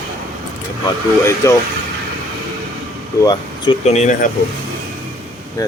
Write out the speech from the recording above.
เดี๋ยวขอดูไอ้เจ้า ตัวชุดตัวนี้นะครับผม